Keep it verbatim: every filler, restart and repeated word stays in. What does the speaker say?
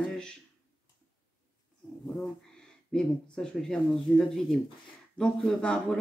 Voilà. Mais bon, ça je vais le faire dans une autre vidéo. Donc, euh, ben voilà.